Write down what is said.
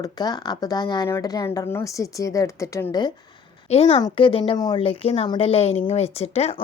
കൊടുക്കുക. അപ്പോൾ ഇതാ ഞാനിവിടെ രണ്ടെണ്ണം സ്റ്റിച്ച് ചെയ്തെടുത്തിട്ടുണ്ട്. ഇനി നമുക്ക് ഇതിന്റെ മുകളിലേക്ക് നമ്മുടെ ലൈനിങ് വെച്ചിട്ട്